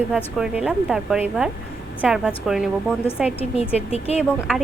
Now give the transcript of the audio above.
ভাঁজ করে নিলাম, তারপর এবার চার ভাঁজ করে নেব, বন্ধ সাইডটি নিচের দিকে এবং।